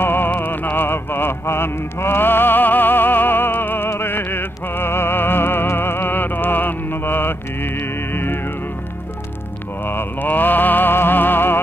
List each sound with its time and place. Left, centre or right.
0.0 s music: left
9.8 s music: left